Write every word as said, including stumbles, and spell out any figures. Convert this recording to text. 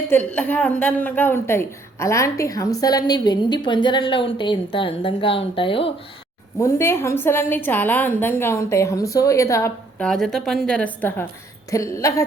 తెల్లగా అందంగా ఉంటాయి. అలాంటి హంసలన్నీ వెండి పంజరంలో ఉంటే ఎంత అందంగా ఉంటాయో. ముందే హంసలన్నీ చాలా అందంగా ఉంటాయి. హంసో యథా రాజత పంజరస్థ, తెల్లగా.